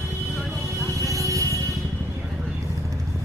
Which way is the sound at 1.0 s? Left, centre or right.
Right.